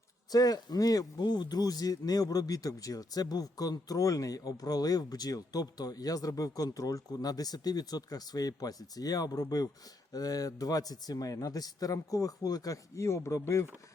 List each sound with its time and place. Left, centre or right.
0.3 s speech: left